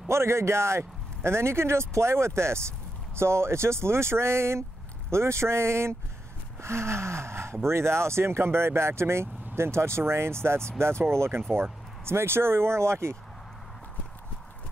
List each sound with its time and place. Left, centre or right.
0.1 s speech: right